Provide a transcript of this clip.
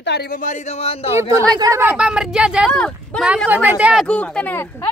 तारी बीमारी तो मान। तू लंगड़ बाबा मर जा, जा तू। माफ कर दे, दे कूक तने।